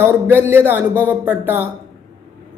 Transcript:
ദൗർബല്യത അനുഭവപ്പെട്ട.